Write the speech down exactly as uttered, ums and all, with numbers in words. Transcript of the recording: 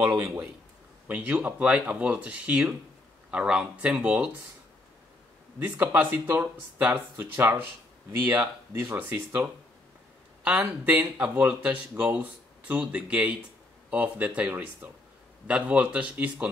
Following way. When you apply a voltage here, around ten volts, this capacitor starts to charge via this resistor, and then a voltage goes to the gate of the thyristor. That voltage is